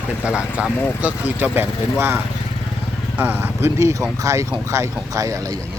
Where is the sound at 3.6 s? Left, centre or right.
Right.